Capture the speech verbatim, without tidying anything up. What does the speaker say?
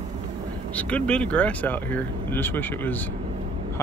There's a good bit of grass out here. I just wish it was